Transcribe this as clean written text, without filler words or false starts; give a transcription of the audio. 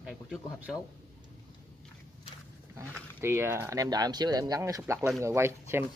Đây cổ trước của hộp số. Đó. Thì anh em đợi em xíu để em gắn cái xúc lật lên rồi quay xem.